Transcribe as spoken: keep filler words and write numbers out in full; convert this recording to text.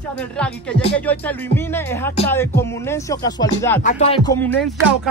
Del ragui, que llegue yo y te elimine es acta de comunencia o casualidad. Acta de comunencia o casualidad.